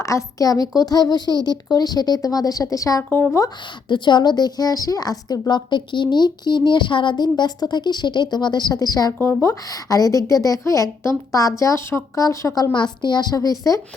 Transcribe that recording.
আজকে আমি কোথায় বসে এডিট করি সেটাই তোমাদের সাথে শেয়ার করব। তো চলো দেখে আসি আজকের ব্লগটা কী নিয়ে সারাদিন ব্যস্ত থাকি সেটাই তোমাদের সাথে শেয়ার করব। আর এদিক দিয়ে দেখো একদম তাজা সকাল সকাল মাছ নিয়ে আসা হয়েছে।